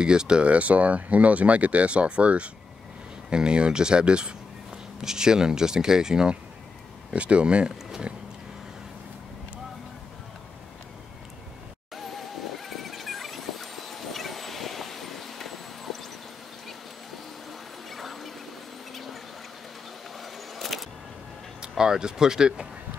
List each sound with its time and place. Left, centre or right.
0.0 s speech: centre
7.1 s speech: right
11.9 s music: centre
17.5 s a sound: centre
20.2 s a sound: centre
21.5 s speech: centre